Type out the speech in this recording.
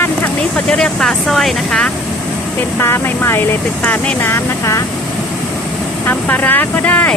านทางนี้เขาจะเรียกปลาสร้อยนะคะ เป็นปลาใหม่ๆเลยเป็นปลาแม่น้ำนะคะ ทำปลาร้าก็ได้